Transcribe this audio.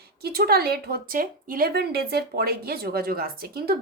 কিছুটা লেট হচ্ছে, 11 ডেজের পরে গিয়ে যোগাযোগ আসছে, কিন্তু।